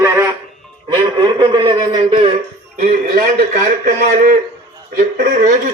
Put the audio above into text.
నేను కోరుకుంటున్నది ఏంటంటే ఇలాంటి కార్యక్రమాలు ఎప్పుడు రోజు.